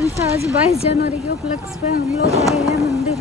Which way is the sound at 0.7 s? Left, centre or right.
Centre.